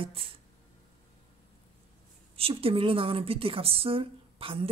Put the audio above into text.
Shift 밀려나가는 비트의 값을 반대.